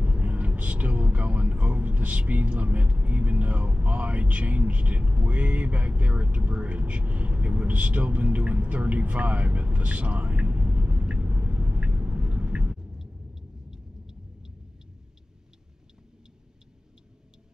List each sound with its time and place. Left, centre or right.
0.0 s vehicle: right
1.2 s speech: right
10.4 s a sound: right
13.0 s rumble: centre